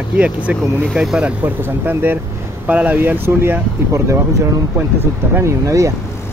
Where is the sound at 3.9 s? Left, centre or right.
Right.